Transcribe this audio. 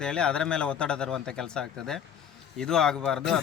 ಹೇಳಿ ಅದರ ಮೇಲೆ ಒತ್ತಡ ತರುವಂಥ ಕೆಲಸ ಆಗ್ತದೆ. ಇದು ಆಗಬಾರ್ದು.